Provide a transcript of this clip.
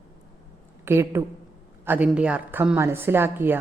കേട്ടു. അതിന്റെ അർത്ഥം മനസ്സിലാക്കിയ.